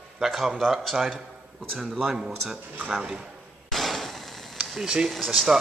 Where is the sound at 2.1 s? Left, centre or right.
Centre.